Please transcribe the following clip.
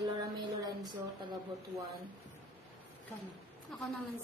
Laura May Lorenzo, taga Butuan. Ako naman.